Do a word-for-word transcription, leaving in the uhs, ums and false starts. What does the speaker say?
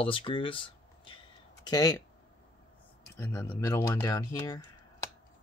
All the screws. Okay, and then the middle one down here.